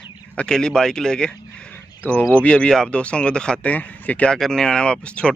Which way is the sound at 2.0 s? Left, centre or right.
Left.